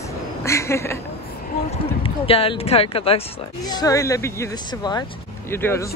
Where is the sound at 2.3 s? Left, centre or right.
Centre.